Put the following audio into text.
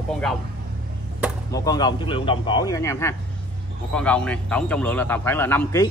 Con rồng, một con rồng chất liệu đồng cổ nha cả nhà ha. Một con rồng này tổng trọng lượng là tầm khoảng là 5 kg.